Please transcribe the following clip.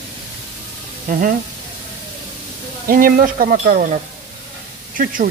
Угу. И немножко макаронов. Чуть-чуть.